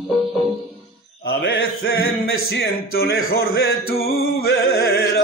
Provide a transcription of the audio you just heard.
A veces me siento lejos de tu vera.